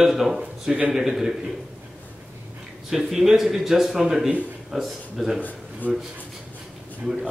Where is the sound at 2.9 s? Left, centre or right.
Centre.